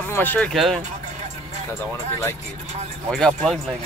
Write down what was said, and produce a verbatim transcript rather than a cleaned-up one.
My shirt, Kevin? Because I want to be like you. Well, you got plugs like.